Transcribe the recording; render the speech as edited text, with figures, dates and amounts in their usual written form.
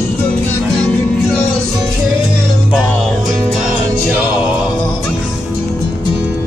Ball with my jaw.